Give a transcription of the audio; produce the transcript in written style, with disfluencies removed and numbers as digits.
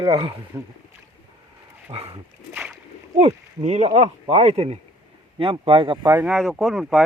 แล้ว อุ้ย หนีแล้ว เอ้า ไปเถอะนี่ ยามไปก็ไปง่าย ทุกคนมันไป